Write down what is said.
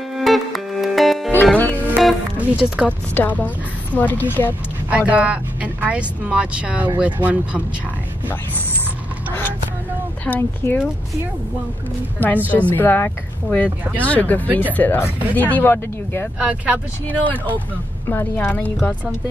Thank you. We just got Starbucks. What did you get? I got an iced matcha with one pump chai. Nice. Thank you. You're welcome. Mine's just black with sugar-free syrup. Didi, what did you get? Cappuccino and oat milk. Mariana, you got something?